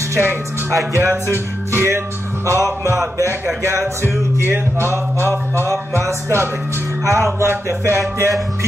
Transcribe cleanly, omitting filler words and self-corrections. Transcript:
Chains. I got to get off my back. I got to get off my stomach. I don't like the fact that